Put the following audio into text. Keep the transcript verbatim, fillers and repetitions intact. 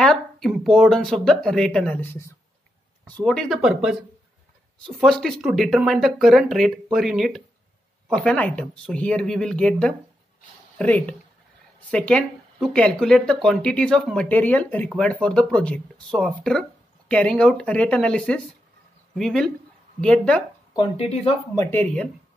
Have importance of the rate analysis. So what is the purpose? So first is to determine the current rate per unit of an item. So here we will get the rate. Second, to calculate the quantities of material required for the project. So after carrying out rate analysis, we will get the quantities of material.